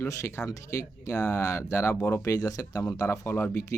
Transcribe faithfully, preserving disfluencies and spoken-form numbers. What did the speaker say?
সেখান থেকে যারা বড় পেজ আছে তেমন তারা ফলোয়ার বিক্রি।